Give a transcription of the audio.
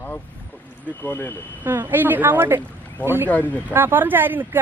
അങ്ങോട്ട് പുറംചാരി നിൽക്കുക.